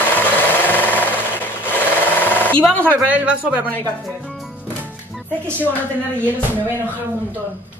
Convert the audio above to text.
Y vamos a preparar el vaso para poner el café. ¿Sabes que llego a no tener hielo? Se me va a enojar un montón.